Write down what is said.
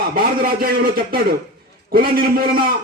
భారత రాజ్యాంగంలో చెప్తాడు, కుల నిర్మూలన.